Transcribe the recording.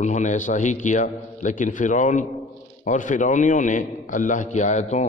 उन्होंने ऐसा ही किया, लेकिन फ़िरौन और फ़िरौनियों ने अल्लाह की आयतों।